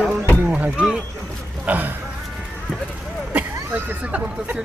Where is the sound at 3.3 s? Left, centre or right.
Right.